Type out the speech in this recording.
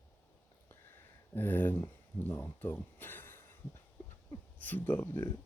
No to cudownie.